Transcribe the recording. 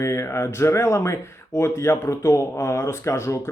Джерелами. От я про то розкажу.